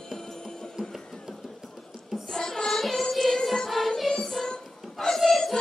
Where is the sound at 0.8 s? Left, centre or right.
Right.